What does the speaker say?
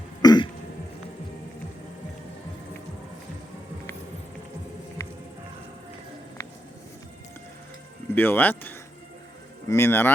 Бювет.